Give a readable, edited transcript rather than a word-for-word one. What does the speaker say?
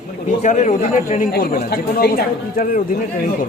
পিটারের অধীনে ট্রেনিং করবে না, যে কোনো অবস্থায় পিটারের অধীনে ট্রেনিং করবে।